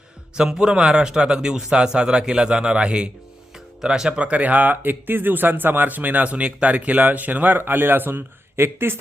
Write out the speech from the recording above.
संपूर्ण महाराष्ट्रात अगदी उत्साहात साजरा केला जाणार आहे. तर अशा प्रकारे हा 31 दिवसांचा मार्च महिना असून 1 तारखेला शनिवार आलेला असून 31.